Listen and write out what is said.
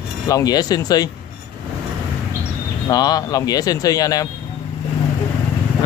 Lồng dĩa CNC. Đó, lồng dĩa CNC nha anh em.